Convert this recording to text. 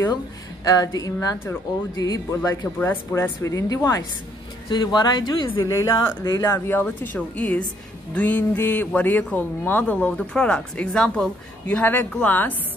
The inventor of the like a breastfeeding device. So what I do is the Leyla reality show is doing the what do you call model of the products. Example, you have a glass.